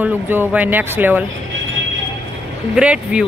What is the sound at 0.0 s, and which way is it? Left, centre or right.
Speech, centre.